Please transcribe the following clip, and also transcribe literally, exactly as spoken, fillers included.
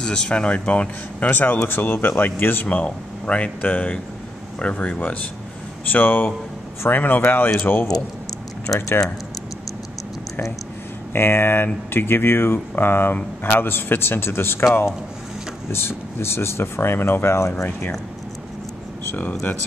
Is a sphenoid bone. Notice how it looks a little bit like Gizmo, right? The whatever he was. So foramen ovale is oval. It's right there. Okay. And to give you um, how this fits into the skull, this this is the foramen ovale right here. So that's